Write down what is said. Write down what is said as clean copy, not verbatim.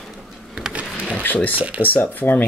Actually set this up for me.